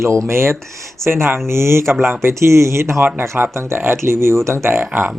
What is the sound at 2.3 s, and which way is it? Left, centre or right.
Speech, right.